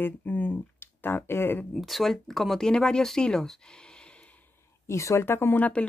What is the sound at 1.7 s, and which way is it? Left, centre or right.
Speech, centre.